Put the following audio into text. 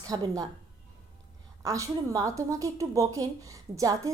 খাবেন না। আসলে মা তোমাকে একটু বকেন যাতে।